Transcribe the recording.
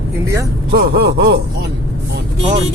India. Ho ho ho. Horn.